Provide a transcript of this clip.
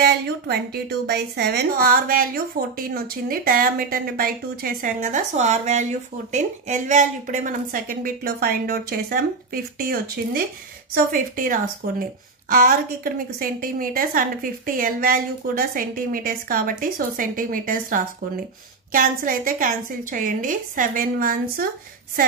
Value 22/7, R value 14 వచ్చింది. డయామీటర్ని by 2 చేసాం కదా, so R value 14. L value ఇప్పుడే మనం సెకండ్ బిట్లో ఫైండ్ అవుట్ చేసాం, 50 వచ్చింది. సో 50 రాసుకోండి. ఆర్కి ఇక్కడ మీకు centimetres and 50 L value కూడా సెంటీమీటర్స్ కాబట్టి సో సెంటీమీటర్స్ రాసుకోండి. క్యాన్సిల్ అయితే క్యాన్సిల్ చేయండి. 7 ones.